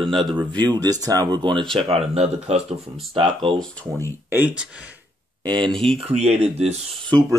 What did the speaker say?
Another review. This time we're going to check out another custom from Stakos 28. And he created this super